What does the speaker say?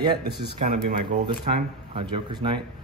Yeah, this is kind of be my goal this time, Joker's Night.